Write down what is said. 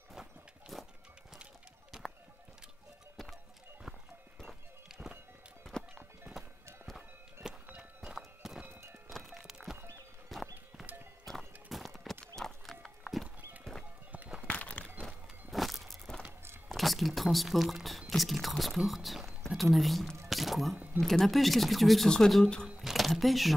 Qu'est-ce qu'il transporte? Qu'est-ce qu'il transporte? À ton avis, c'est quoi? Une canne à pêche, qu'est-ce que tu veux que ce soit d'autre? Une canne à pêche?